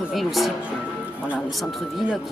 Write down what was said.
Ville aussi, voilà, le centre-ville.